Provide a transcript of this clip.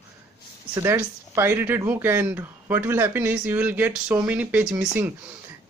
So that's pirated book, and what will happen is you will get so many page missing.